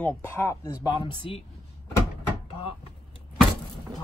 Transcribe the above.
We're gonna pop this bottom seat. Pop.